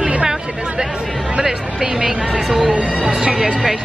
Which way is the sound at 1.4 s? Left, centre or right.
Right.